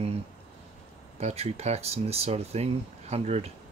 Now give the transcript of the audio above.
Battery packs and this sort of thing, 100